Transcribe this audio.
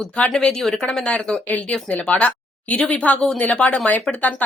ഉദ്ഘാടനവേദി ഒരുക്കണമെന്നായിരുന്നു LDF നിലപാട്. ഇരുവിഭാഗവും നിലപാട് മയപ്പെടുത്താൻ.